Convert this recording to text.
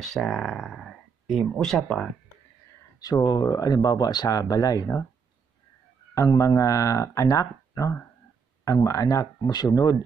Sa usa pa. So halimbawa sa balay, no? Ang mga anak, no? Ang mga anak musunod.